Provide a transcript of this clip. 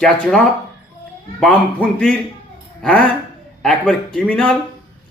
ক্যাচড়া, বামপন্থীর, হ্যাঁ, একবার ক্রিমিনাল।